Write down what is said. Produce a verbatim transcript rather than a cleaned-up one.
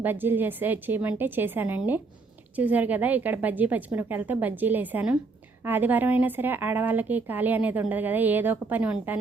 బజ్జీలు చేసే చేయమంటే చేశానండి. చూసారు కదా, ఇక్కడ బజ్జీ పచ్చిమిరపకాయలతో బజ్జీలు వేసాను. ఆదివారం అయినా సరే ఆడవాళ్ళకి ఖాళీ అనేది ఉండదు కదా, ఏదో ఒక పని ఉంటానే.